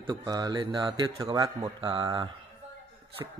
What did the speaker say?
Tiếp tục lên tiếp cho các bác một chiếc.